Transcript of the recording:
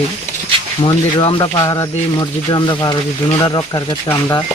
মন্দিরও আমরা পাহারা দিই, মসজিদও আমরা পাহারা দিই, দুটোটার রক্ষার ক্ষেত্রে আমরা।